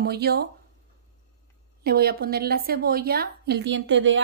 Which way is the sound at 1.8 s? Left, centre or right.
Right.